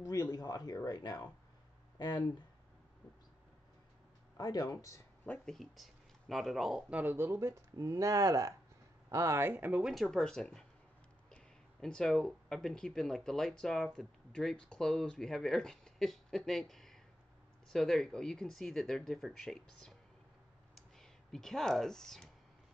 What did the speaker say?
Really hot here right now. And oops, I don't like the heat. Not at all. Not a little bit. Nada. I am a winter person. And so I've been keeping like the lights off, the drapes closed. We have air conditioning. So there you go. You can see that they're different shapes. Because